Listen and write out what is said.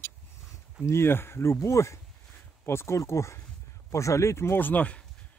Не любовь, поскольку пожалеть можно.